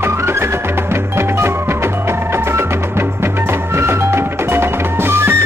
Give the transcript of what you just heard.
(no speech)